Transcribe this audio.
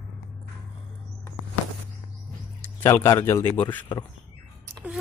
چل کر جلدی، برش کرو۔